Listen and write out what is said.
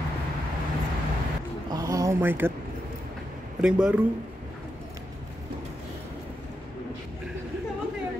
Oh my god. Ada yang baru.